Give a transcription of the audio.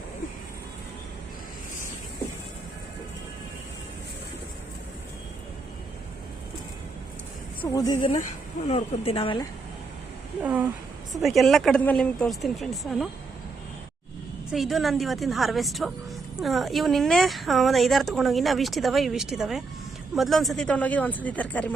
So ಉಳಿದಿದ್ದನ್ನು ನೋಡ್ಕೊತೀನಿ ಆಮೇಲೆ. ಸದ್ಯಕ್ಕೆಲ್ಲ ಕಡಿದ್ಮೇಲೆ ನಿಮ್ಗೆ ತೋರಿಸ್ತೀನಿ ಫ್ರೆಂಡ್ಸ್ ನಾನು. ಸೊ ಇದು ನಂದು ಇವತ್ತಿನ ಹಾರ್ವೆಸ್ಟು. ಇವು ನಿನ್ನೆ ಒಂದು ಐದಾರು ತೊಗೊಂಡೋಗಿನ, ಅವಿಷ್ಟಿದಾವೆ, ಇವಿಷ್ಟಿದಾವೆ. ಮೊದಲು ಒಂದು ಸತಿ ತೊಗೊಂಡೋಗಿ ಒಂದು ಸತಿ ತರಕಾರಿ.